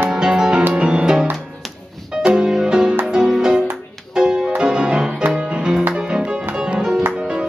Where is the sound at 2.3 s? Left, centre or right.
Centre.